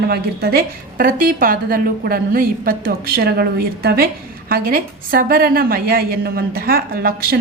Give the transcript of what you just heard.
ಆಗಿರ್ತದೆ. ಪ್ರತಿ ಪಾದದಲ್ಲೂ ಕೂಡ 20 ಅಕ್ಷರಗಳು ಇರ್ತವೆ. ಹಾಗೆಯೇ ಸಬರನಮಯ ಎನ್ನುವಂತಹ ಲಕ್ಷಣ.